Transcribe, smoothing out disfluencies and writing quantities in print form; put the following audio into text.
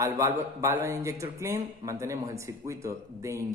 Al valve injector clean mantenemos el circuito de